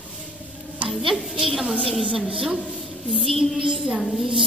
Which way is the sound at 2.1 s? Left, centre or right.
Centre.